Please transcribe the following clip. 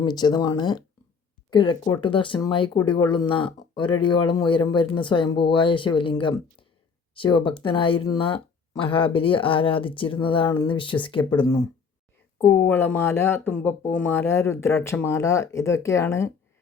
നിർമ്മിച്ചതുമാണ്. കിഴക്കോട്ട് ദർശനമായി കുടികൊള്ളുന്ന ഒരടിയോളം ഉയരം വരുന്ന സ്വയംഭൂവായ ശിവലിംഗം ശിവഭക്തനായിരുന്ന മഹാബലി ആരാധിച്ചിരുന്നതാണെന്ന് വിശ്വസിക്കപ്പെടുന്നു. കൂവളമാല, തുമ്പപ്പൂമാല, രുദ്രാക്ഷമാല ഇതൊക്കെയാണ്.